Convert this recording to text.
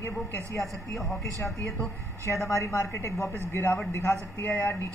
वो कैसी आ सकती है। हॉकिश आती है तो शायद हमारी मार्केट एक वापस गिरावट दिखा सकती है या नीचे।